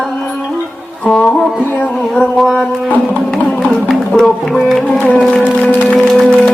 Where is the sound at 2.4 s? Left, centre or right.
Centre.